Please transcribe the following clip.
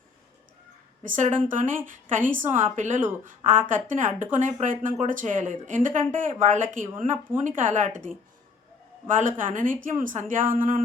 విసరడంతోనే కనీసం ఆ పిల్లలు ఆ కత్తిని అడ్డుకునే ప్రయత్నం కూడా చేయలేదు. ఎందుకంటే వాళ్ళకి ఉన్న పూనిక అలాంటిది. వాళ్ళకు అనునిత్యం సంధ్యావందనం.